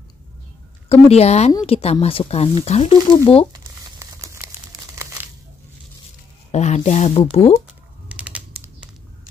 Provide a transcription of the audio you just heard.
Kemudian kita masukkan kaldu bubuk, lada bubuk,